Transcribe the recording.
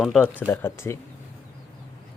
হচ্ছে দেখাচ্ছি।